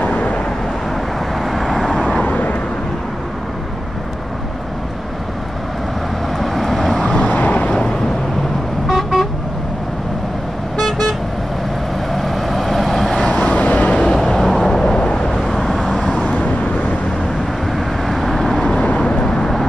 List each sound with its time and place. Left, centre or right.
0.1 s vehicle: left
1.4 s vehicle: centre
2.2 s vehicle: left
6.4 s vehicle: centre
7.0 s vehicle: left
7.4 s vehicle: left
8.8 s vehicle: centre
10.9 s vehicle: centre
13.3 s vehicle: left
14.1 s vehicle: centre
14.4 s vehicle: centre
15.0 s vehicle: left
15.8 s vehicle: centre
17.7 s vehicle: centre